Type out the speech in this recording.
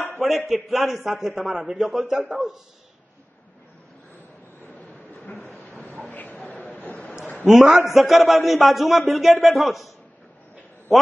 પડે કેટલાની સાથે તમારા વિડીયો કોલ ચાલતા હોય. માર્ક ઝકરબર્ગની બાજુમાં બિલગેટ બેઠો છે.